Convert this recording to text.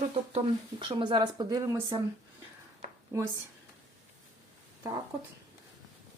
Тобто, якщо ми зараз подивимося, ось так от.